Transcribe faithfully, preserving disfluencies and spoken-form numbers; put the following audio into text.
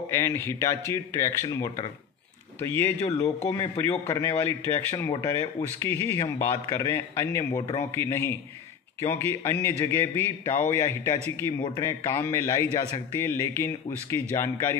And Hitachi traction motor. तो ये जो लोको में प्रयोग करने वाली ट्रैक्शन मोटर है उसकी ही हम बात कर रहे हैं, अन्य मोटरों की नहीं, क्योंकि अन्य जगह भी टाओ या हिटाची की मोटरें काम में लाई जा सकती है, लेकिन उसकी जानकारी।